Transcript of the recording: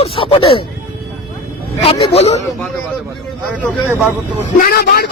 সাপোর্টে আপনি বলুন। না না।